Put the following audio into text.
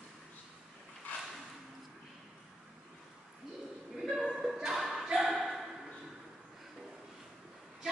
Here we go. Jump, jump.